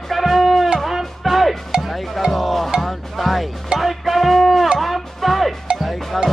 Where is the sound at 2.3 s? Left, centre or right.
Centre.